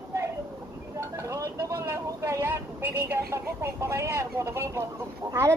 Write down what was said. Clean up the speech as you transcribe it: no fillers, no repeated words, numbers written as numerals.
রোজ তো বলে হুগাইয়া বিড়ি গাছটা গোসল করাইয়া আর পরে বলে ঘরে ঢুকবো। আরে।